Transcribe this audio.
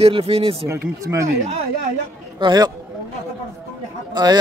دير ال finition؟ قال لك من 80. هيا. هيا.